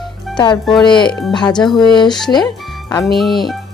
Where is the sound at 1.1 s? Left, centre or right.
Centre.